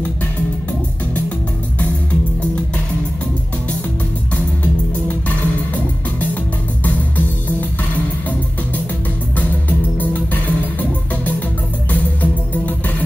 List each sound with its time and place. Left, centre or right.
6.8 s music: left
9.4 s music: left